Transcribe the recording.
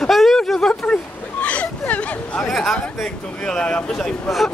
Allez, où je vois plus. Arrête, arrête avec ton rire là, après j'arrive pas.